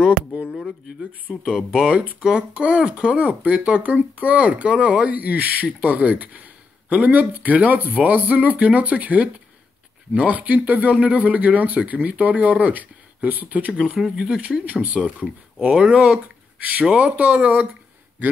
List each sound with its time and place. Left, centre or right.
1.3 s speech: centre
2.0 s speech: right
13.7 s speech: centre
14.6 s speech: right
15.6 s speech: centre
16.5 s speech: right